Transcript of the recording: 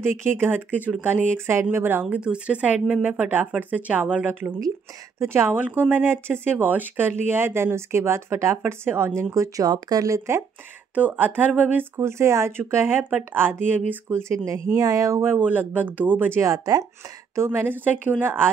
देखिए गहत की चुड़कानी एक साइड में बनाऊंगी, दूसरे साइड में मैं फटाफट से चावल रख लूँगी। तो चावल को मैंने अच्छे से वॉश कर लिया है। Then उसके बाद फटाफट से ऑनियन को चॉप कर लेते हैं। तो अथर्व अभी स्कूल से आ चुका है, बट आदि अभी स्कूल से नहीं आया हुआ है, वो लगभग 2 बजे आता है। तो मैंने सोचा क्यों ना आज।